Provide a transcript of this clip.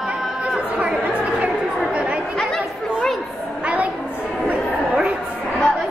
This is hard. A bunch of the characters were good. I think I liked Florence. I liked, wait, Florence. That was